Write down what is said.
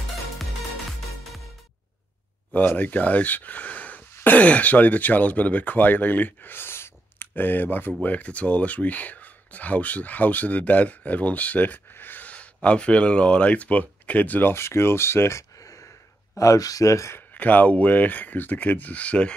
Alright guys, sorry the channel's been a bit quiet lately. I haven't worked at all this week. It's House of the Dead, everyone's sick. I'm feeling alright, but kids are off school sick. I'm sick, can't work because the kids are sick.